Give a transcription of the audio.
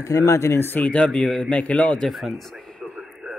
I can imagine in CW it would make a lot of difference.